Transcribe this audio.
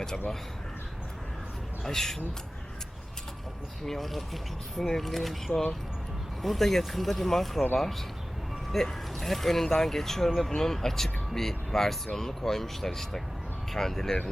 Acaba? Ay şunu... Allah'ım yarabbim, çok sinirliyim şu an. Burada yakında bir Makro var. Ve hep önünden geçiyorum ve bunun açık bir versiyonunu koymuşlar işte kendilerine.